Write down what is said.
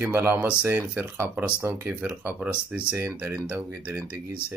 मलामत से, इन फ़िरका परस्तों की फ़िरका परस्ती से, इन दरिंदों की दरिंदगी से।